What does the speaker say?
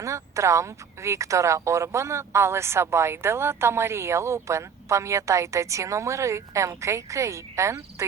Трамп, Віктора Орбана, Алеса Байдела та Марія Лупен. Пам'ятайте ці номери: МКК, Н.